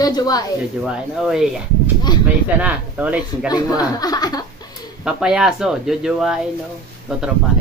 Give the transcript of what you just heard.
Jojowain. Jojowain. Uy, may isa na. Tolits, ang galing mo ah. Papayaso, jojowain o totropahin.